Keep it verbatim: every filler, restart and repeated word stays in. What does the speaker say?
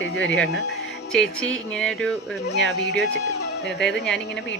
വരികയാണ്. ചേച്ചി ഇങ്ങനെ ഒരു ഞാൻ വീഡിയോ, അതായത് ഞാനിങ്ങനെ.